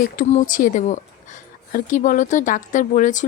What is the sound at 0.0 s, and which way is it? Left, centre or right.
Speech, left.